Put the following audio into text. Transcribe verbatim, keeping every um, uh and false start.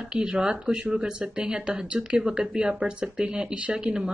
की रात को शुरू कर सकते हैं, तहज्जुद के वक्त भी आप पढ़ सकते हैं, ईशा की नमाज।